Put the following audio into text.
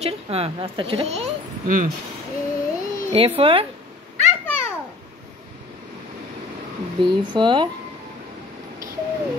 చూడు, రాస్తా చూడు. A for Apple. B for.